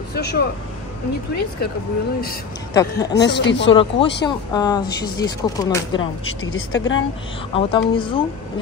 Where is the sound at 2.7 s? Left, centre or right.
Centre.